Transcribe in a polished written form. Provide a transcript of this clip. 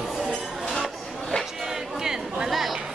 Chicken, balat.